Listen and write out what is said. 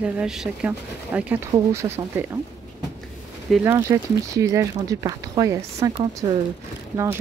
Lavage chacun à 4,61 €. Des lingettes multi-usages vendues par 3, il y a 50 lingettes.